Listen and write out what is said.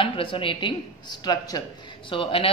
Resonating structure. So